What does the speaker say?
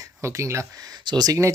ஓகேங்களா? So signature.